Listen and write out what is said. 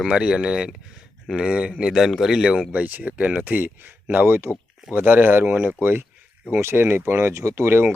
મારી અને નિદાન કરી લેવું ભાઈ છે કે નથી. ના હોય તો વધારે સારું, અને કોઈ એવું છે નહીં, પણ જોતું રહેવું.